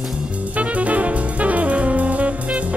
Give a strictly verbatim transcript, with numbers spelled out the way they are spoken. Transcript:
(no speech)